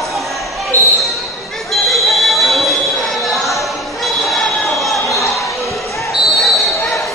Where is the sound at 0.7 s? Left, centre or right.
Right.